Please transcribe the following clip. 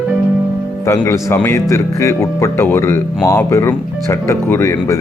தங்கள் சமயத்திற்கு உட்பட்ட ஒரு மாபெரும் சட்டக்கூறு என்பதை.